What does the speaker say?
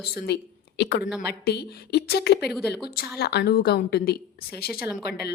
వస్తుంది. ఇక్కడున్న మట్టి ఈ చెట్ల పెరుగుదలకు చాలా అనువుగా ఉంటుంది. శేషాచలం కొండల్లో.